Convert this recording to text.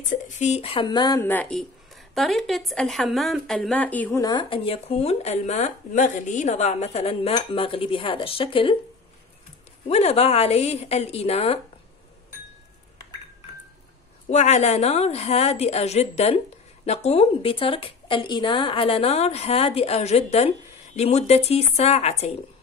في حمام مائي. طريقة الحمام المائي هنا أن يكون الماء مغلي، نضع مثلا ماء مغلي بهذا الشكل ونضع عليه الإناء، وعلى نار هادئة جدا نقوم بترك الإناء على نار هادئة جدا لمدة ساعتين.